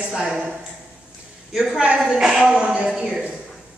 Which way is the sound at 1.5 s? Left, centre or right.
Centre.